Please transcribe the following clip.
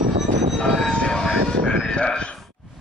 Attenzione, per viaggiare su.